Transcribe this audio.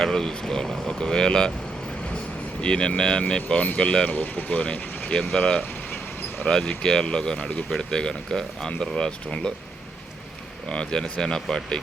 Cadre చూసుకోవాలి. ఒకవేళ ఈ నిర్ణయాన్ని పవన్ కళ్యాణ్ ఒప్పుకొని కేంద్ర రాజకీయాల్లో కానీ అడుగు పెడితే కనుక ఆంధ్ర రాష్ట్రంలో జనసేన పార్టీ.